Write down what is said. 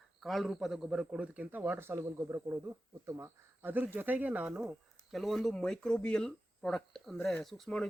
ಕಾಳು ರೂಪದ ಗೊಬ್ಬರ ಕೊಡೋದಕ್ಕಿಂತ ವಾಟರ್ ಸಾಲ್ಯುಬಲ್ ಗೊಬ್ಬರ ಕೊಡೋದು ಉತ್ತಮ. ಅದ್ರ ಜೊತೆಗೆ ನಾನು ಕೆಲವೊಂದು ಮೈಕ್ರೋಬಿಯಲ್ ಪ್ರಾಡಕ್ಟ್, ಅಂದರೆ ಸೂಕ್ಷ್ಮಾಣು.